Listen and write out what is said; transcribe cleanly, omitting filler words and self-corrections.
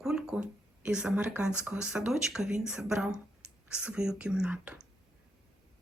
Кульку із американського садочка він забрав в свою кімнату.